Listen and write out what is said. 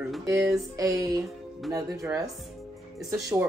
Is another dress. It's a short